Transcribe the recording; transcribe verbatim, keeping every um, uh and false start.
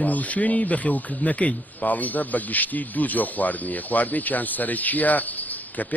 و شوێنی بەخێوکردنەکەی. باڵندە بە گشتی دوو جۆر خواردنیە، خواردنێکیان سەرەکیە کە.